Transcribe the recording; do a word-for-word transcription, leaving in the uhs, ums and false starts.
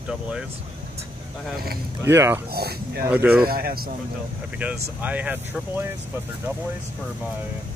Double A's? I have them. Yeah, I do. Yeah, I was gonna say, I have some. Because I had triple A's, but they're double A's for my.